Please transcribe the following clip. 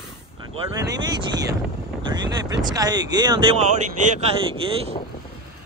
Agora não é nem meio-dia. Dormi na empresa, descarreguei, andei 1h30, carreguei.